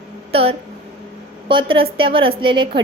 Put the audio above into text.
तर पथरस्त्यावर असलेले खड्डे.